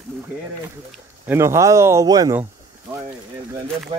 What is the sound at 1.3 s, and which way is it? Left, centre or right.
Speech, centre.